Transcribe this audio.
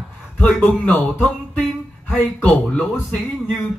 Thời bùng nổ thông tin hay cổ lỗ sĩ như.